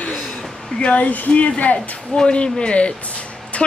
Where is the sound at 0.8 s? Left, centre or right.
Left.